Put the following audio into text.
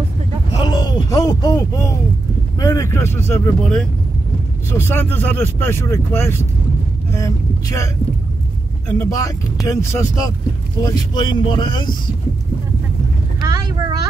Hello, ho, ho, ho. Merry Christmas, everybody. So Santa's had a special request. Chet in the back, Jen's sister, will explain what it is. Hi, we're